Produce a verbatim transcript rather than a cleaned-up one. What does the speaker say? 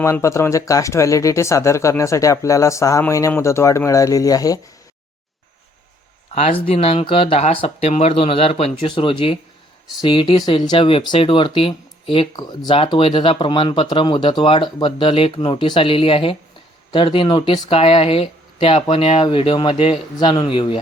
प्रमाणपत्र म्हणजे caste validity सादर करण्यासाठी आपल्याला सहा महिने मुदतवाढ मिळालेली आहे. आज दिनांक दहा सप्टेंबर दोन हजार पंचवीस रोजी C E T सेलच्या वेबसाईटवरती एक जात वैधता प्रमाणपत्र मुदतवाढबद्दल एक नोटीस आलेली आहे. तर ती नोटीस काय आहे ते आपण या व्हिडिओमध्ये जाणून घेऊया.